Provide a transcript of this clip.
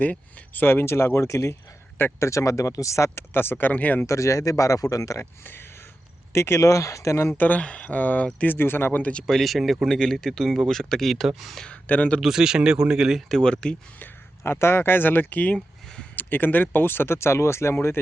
सोयाबीनची लागवड केली ट्रॅक्टरच्या माध्यमातून 7 तास, कारण हे अंतर जे आहे ते 12 फूट अंतर आहे. ते केलं. त्यानंतर 30 दिवसांनी आपण त्याची पहिली शेंडे खुडणी केली, ती तुम्ही बघू शकता की इथं. त्यानंतर दुसरी शेंडे खुडणी केली ते वरती. आता काय झालं की एकंदरीत पाऊस सतत चालू असल्यामुळे.